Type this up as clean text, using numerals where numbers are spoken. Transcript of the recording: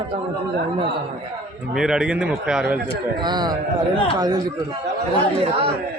మీరు అడిగింది 36,000 చెప్పారు. 10,000 చెప్పాడు.